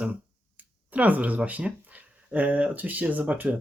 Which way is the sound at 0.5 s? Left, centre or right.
Right.